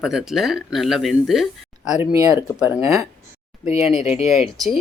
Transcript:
பதத்தில் நல்லா வெந்து அருமையாக இருக்குது பாருங்கள். பிரியாணி ரெடி ஆகிடுச்சி.